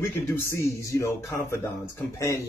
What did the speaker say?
We can do C's, you know, confidants, companions.